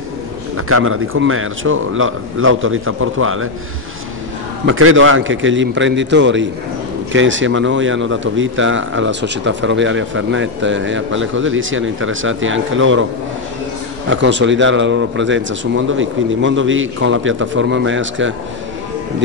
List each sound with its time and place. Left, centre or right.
0.6 s a man's voice: right
4.6 s a man's voice: right
14.0 s a man's voice: right